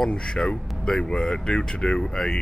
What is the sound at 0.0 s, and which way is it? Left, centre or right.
Speech, centre.